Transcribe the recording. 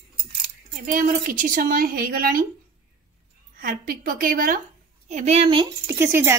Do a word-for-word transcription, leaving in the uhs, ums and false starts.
ଏବେ ଆମର କିଛି ସମୟ ହେଇଗଲାଣି ହାର୍ପିକ୍ ପକାଇବାର। ଏବେ ଆମେ ଟିକେ ସେ।